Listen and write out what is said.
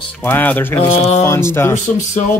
Wow, there's going to be some fun stuff. There's some cell